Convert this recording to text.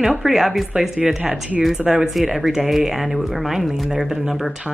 Pretty obvious place to get a tattoo so that I would see it every day and it would remind me. And there have been a number of times.